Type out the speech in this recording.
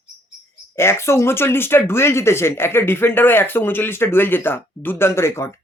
139টা dual জিতেছেন, একটা ডিফেন্ডারও 139টা dual জেতা, দুর্দান্ত রেকর্ড।